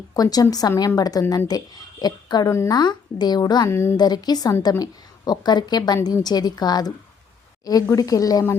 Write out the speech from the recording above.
కొంచెం సమయం పడుతుంది అంతే. ఎక్కడున్నా దేవుడు అందరికీ సొంతమే, ఒక్కరికే బంధించేది కాదు. ఏ గుడికి వెళ్ళామన్నా.